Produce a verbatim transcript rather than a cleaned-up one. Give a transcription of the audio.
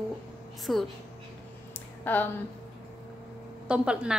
สูตร ต้มปลาน้